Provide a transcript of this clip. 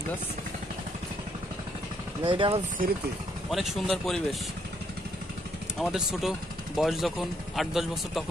গাছ। না, এটা আমার স্মৃতি। অনেক সুন্দর পরিবেশ। আমাদের ছোট বয়স যখন 8-10 বছর তখন।